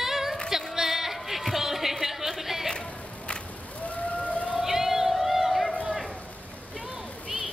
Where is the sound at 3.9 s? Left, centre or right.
Left.